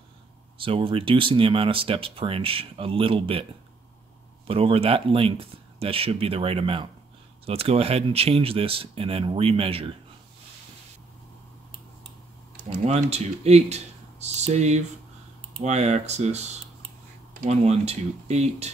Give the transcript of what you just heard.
So we're reducing the amount of steps per inch a little bit, but over that length, that should be the right amount. So let's go ahead and change this and then remeasure. 1128, save, y-axis, 1128.